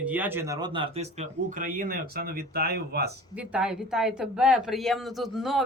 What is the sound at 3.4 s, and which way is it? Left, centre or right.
Speech, centre.